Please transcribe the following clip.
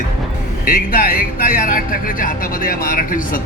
एकदा एकदा या राज ठाकरेच्या हातामध्ये या महाराष्ट्राची सत्ता.